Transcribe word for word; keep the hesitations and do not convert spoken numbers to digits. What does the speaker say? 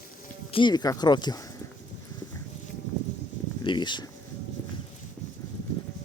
Кілька кроків лівіше.